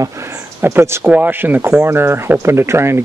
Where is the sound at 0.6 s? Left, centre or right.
Right.